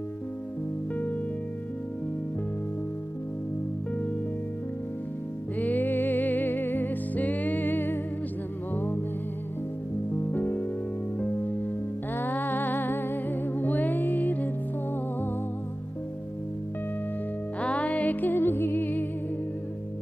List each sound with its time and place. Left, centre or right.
5.6 s music: left
10.3 s music: left
17.6 s music: centre